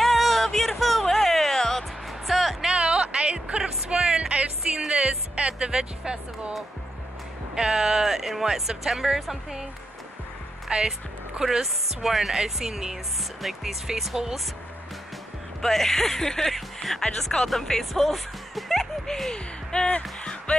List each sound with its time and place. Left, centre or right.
0.0 s music: centre
2.6 s music: centre
4.4 s speech: centre
7.5 s speech: centre
10.7 s speech: centre
11.4 s speech: centre
15.6 s speech: centre
20.0 s music: centre